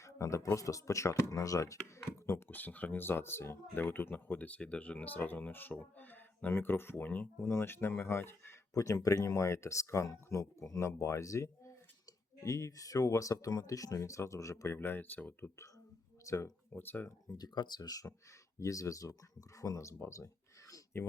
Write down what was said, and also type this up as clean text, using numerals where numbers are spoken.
Треба просто спочатку нажати кнопку синхронізації, де ви тут знаходиться, і навіть не сразу знайшов. На мікрофоні воно почне мигати. Потім приймаєте скан кнопку на базі. І все, у вас автоматично він сразу вже появляється отут. Оце індикація, що є зв'язок мікрофона з базою. І